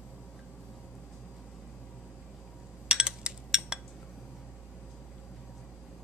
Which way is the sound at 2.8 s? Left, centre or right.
Centre.